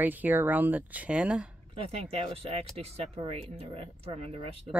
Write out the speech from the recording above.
Right here around the chin. I think that was actually separating from the rest of the.